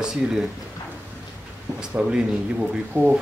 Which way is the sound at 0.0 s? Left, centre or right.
Centre.